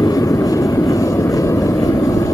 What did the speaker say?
(no speech)